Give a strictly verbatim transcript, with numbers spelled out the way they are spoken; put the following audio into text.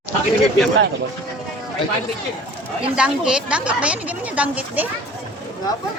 Yung danggit. Danggit ba yan? Hindi man yung danggit, de.